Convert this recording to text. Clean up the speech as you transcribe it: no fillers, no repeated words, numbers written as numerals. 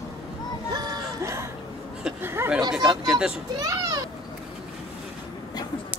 Pero que tes...